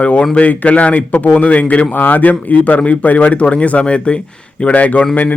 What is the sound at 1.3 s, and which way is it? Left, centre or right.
Speech, left.